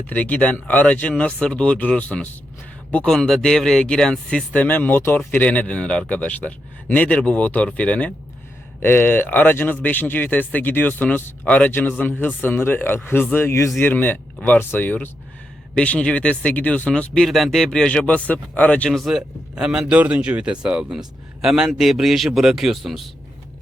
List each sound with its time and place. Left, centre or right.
0.1 s speech: left
1.1 s speech: centre
3.1 s speech: centre
4.5 s speech: left
8.8 s speech: left
11.4 s speech: left
11.7 s speech: left
13.7 s speech: left; by 17.2 s centre
17.2 s speech: centre
17.7 s speech: centre
18.0 s speech: left
18.9 s speech: centre
20.0 s speech: right; by 23.0 s centre